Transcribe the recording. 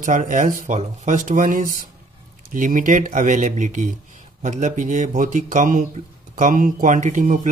Are as follow. First one is limited availability, मतलब ये बहुत ही कम क्वांटिटी में।